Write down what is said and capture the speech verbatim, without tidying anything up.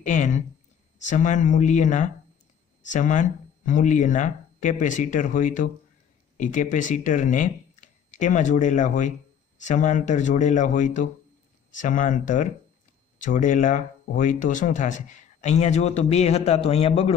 N સમાન મૂલ્યના સમાન મૂલ્યના કેપેસિટર હોય તો એ કેપેસિટરને કેમાં જોડેલા હોય? સમાંતર જોડેલા હોય તો, સમાંતર જોડેલા હોય તો શું થશે? અહીંયા જુઓ તો બે હતા તો અહીંયા બગડો.